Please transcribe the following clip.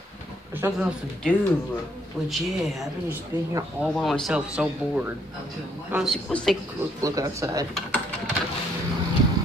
There's nothing else to do. Legit, I've been just being here all by myself, so bored. Let's take a quick look outside.